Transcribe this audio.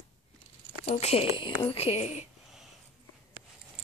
Okay.